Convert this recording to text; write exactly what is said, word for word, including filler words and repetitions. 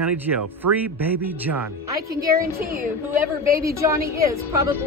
County Jail. Free baby Johnny. I can guarantee you, whoever baby Johnny is probably